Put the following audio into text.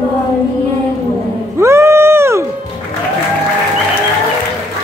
Woo!